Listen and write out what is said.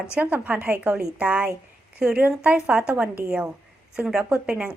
เชื่อมสัมพันธ์ไทยเกาหลีใต้ คือเรื่องใต้ฟ้าตะวันเดียว ซึ่งรับบทเป็นนาง